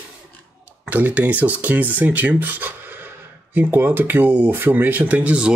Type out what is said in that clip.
Então ele tem seus 15 centímetros, enquanto que o Filmation tem 18.